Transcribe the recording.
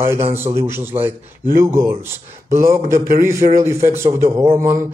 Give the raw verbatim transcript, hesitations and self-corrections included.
Iodine solutions like Lugol's block the peripheral effects of the hormone.